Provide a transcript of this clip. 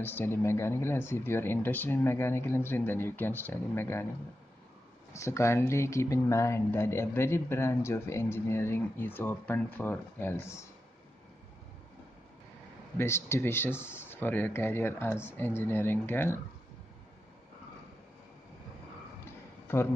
Study mechanical. As if you are interested in mechanical engineering, then you can study mechanical. So kindly keep in mind that every branch of engineering is open for girls. Best wishes for your career as engineering girl. For